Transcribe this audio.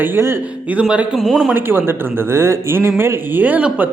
ரயில் இது வரைக்கும் 3 மணிக்கு வந்துட்டு இருந்தது. இனிமேல் 7:10.